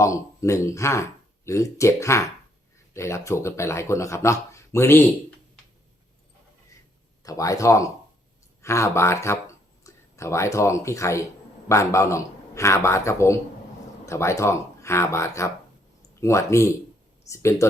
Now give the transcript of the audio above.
อง 15 หรือ 75 ได้รับโชคกันไปหลายคนนะครับเนาะมื้อนี้ ถวายทอง 5 บาทครับ ถวายทองพี่ไข่บ้านเบาหนอง5 บาทครับผม ถวายทอง 5 บาทครับ งวดนี้สิเป็นตัว